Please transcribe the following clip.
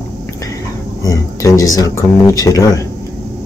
예, 전지살 큰 뭉치를.